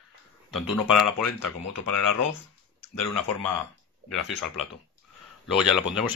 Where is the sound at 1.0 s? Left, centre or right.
Left.